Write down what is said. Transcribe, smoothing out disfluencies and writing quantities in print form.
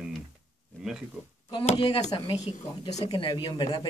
En México. ¿Cómo llegas a México? Yo sé que en avión, ¿verdad?